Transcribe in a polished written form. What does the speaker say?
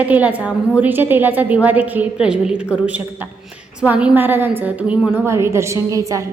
तेलाचा, मोहरीच्या तेलाचा दिवा देखील प्रज्वलित करू शकता. स्वामी महाराजांचं तुम्ही मनोभावे दर्शन घ्यायचं आहे.